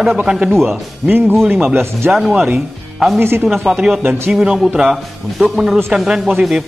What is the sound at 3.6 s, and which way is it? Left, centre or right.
A man's voice, centre.